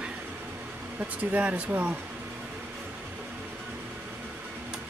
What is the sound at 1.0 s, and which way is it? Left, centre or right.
Speech, right.